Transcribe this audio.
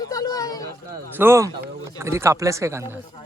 सोम, कधी कापलास काय कांदा?